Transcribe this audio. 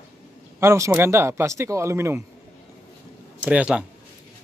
Ano mas maganda? Plastic o aluminum? Parehas lang.